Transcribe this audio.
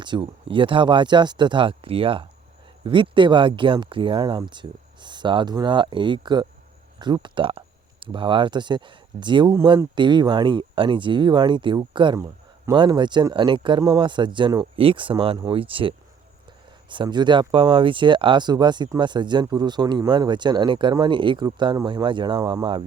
યથા વાચાસ્તથા ક્રિયા વિત્તેવાજ્ઞામ ક્રિયાણામ ચ સાધુના એક રૂપતા. ભાવાર્થ છે, જેવું મન તેવી વાણી અને જેવી વાણી તેવું કર્મ. મન, વચન અને કર્મમાં સજ્જનો એક સમાન હોય છે. સમજૂતી આપવામાં આવી છે. આ સુભાષિતમાં સજ્જન પુરુષોની મન, વચન અને કર્મની એકરૂપતાનો મહિમા જણાવવામાં આવ્યો.